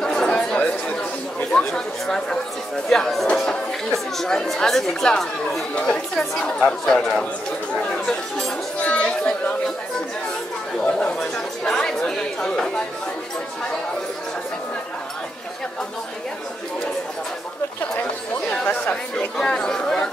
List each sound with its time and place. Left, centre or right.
0.0 s chatter: centre
2.9 s speech: centre
8.7 s chatter: left
10.9 s chatter: centre
12.4 s speech: centre
19.1 s speech: centre